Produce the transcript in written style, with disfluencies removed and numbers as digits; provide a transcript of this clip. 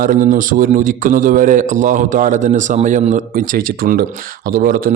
നിന്നും സൂര്യൻ ഉദിക്കുന്നത് വരെ അള്ളാഹു തആല അതിന് സമയം നിശ്ചയിച്ചിട്ടുണ്ട്. അതുപോലെ തന്നെ.